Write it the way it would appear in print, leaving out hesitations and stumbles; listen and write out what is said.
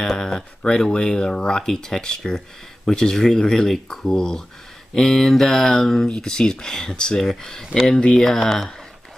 Right away the rocky texture, which is really, really cool. And you can see his pants there. And the